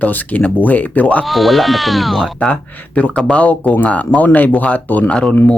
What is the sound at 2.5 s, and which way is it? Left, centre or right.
Speech, left.